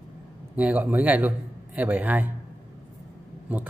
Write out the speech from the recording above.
Nghe gọi mấy ngày luôn. E72. Một.